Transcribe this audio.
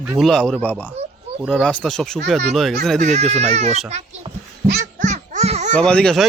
ধুলা, ওরে বাবা, পুরো রাস্তা সব শুকিয়ে ধুলো হয়ে গেছে। এদিকে কিছু নাই কুয়াশা। বাবা এদিকে আসো।